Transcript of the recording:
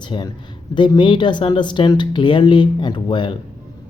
They made us understand clearly and well.